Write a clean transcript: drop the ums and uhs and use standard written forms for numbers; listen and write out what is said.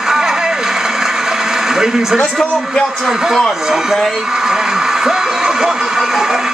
Ladies and Let's call him Belcher and Farter, okay? And White.